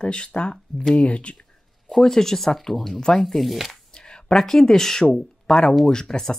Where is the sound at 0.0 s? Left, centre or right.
Left.